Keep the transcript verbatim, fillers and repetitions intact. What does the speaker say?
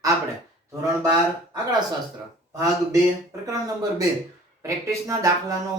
આપણે ધોરણ બાર આંકડાશાસ્ત્ર ભાગ બે પ્રકરણ નંબર બે પ્રેક્ટિસના દાખલાનો.